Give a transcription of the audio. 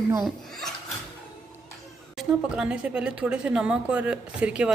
No ना पकाने से पहले थोड़े से नमक और सिरके वाले।